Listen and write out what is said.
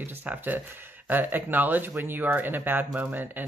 You just have to acknowledge when you are in a bad moment.